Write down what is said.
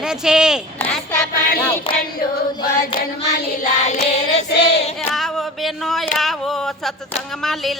છે. નાસ્તા પાણી ઠંડુ, ભજનમાં લીલા લેર છે. આવો બેનો આવો, સત્સંગમાં લીલા.